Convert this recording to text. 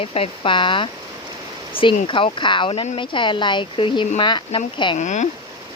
ไฟฟ้า สิ่งขาวๆนั้นไม่ใช่อะไรคือหิมะน้ำแข็ง